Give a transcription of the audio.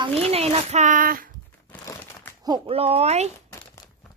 นี้ในราคา 600